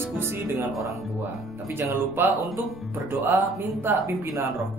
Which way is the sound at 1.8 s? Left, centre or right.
Right.